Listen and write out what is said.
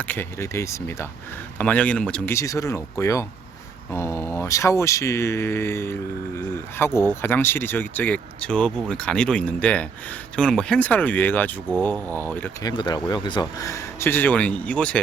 이렇게 되어 있습니다. 다만 여기는 뭐 전기시설은 없고요. 샤워실하고 화장실이 저기 저 부분 간이로 있는데 저거는 뭐 행사를 위해 가지고 이렇게 한 거더라고요. 그래서 실질적으로는 이곳에.